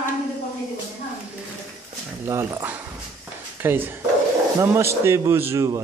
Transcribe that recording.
ल ल, खै नमस्ते बोजू।